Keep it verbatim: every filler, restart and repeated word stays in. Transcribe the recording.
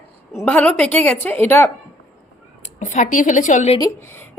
ভালো পেকে গেছে, এটা ফাটিয়ে ফেলেছি অলরেডি।